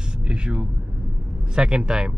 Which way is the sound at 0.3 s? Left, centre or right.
Centre.